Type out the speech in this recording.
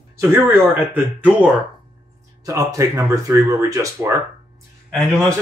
So here we are at the door to uptake number 3 where we just were. And you'll notice